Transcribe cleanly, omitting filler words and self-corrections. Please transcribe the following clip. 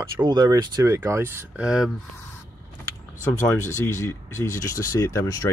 That's all there is to it, guys. Sometimes it's easy just to see it demonstrated.